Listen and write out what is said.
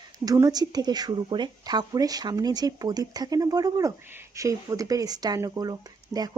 ধুনুচির থেকে শুরু করে ঠাকুরের সামনে যে প্রদীপ থাকে না বড় বড়, সেই প্রদীপের স্ট্যান্ডগুলো দেখো।